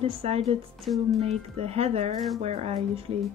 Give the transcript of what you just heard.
Decided to make the header where I usually